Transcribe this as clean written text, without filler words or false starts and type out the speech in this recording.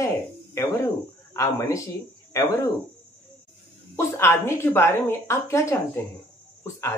ఎవరు? ఆ మనిషి ఎవరు? उस आदमी के बारे में आप क्या जानते हैं? उस